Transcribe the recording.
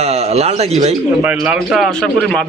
লালটা কি ভাই? ভাই লালটা আশা করি।